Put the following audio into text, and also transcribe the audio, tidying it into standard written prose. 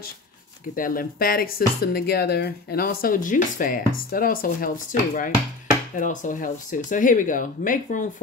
Get that lymphatic system together, and also juice fast. That also helps too, right? That also helps too. So here we go. Make room for